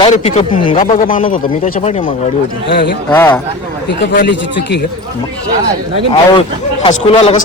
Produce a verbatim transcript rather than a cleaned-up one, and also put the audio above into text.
अरे पिकअप गाबा गाबा आणत होता मी त्याच्या पाठी मग गाडी होती. हा का? हा. पिकअप वालीची चुकी का? अहो, हा स्कूलवाला कसं.